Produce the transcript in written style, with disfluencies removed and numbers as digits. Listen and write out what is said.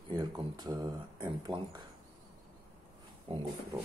Hier komt een plank, ongeveer.